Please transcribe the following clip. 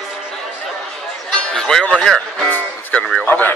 It's way over here. It's going to be over there.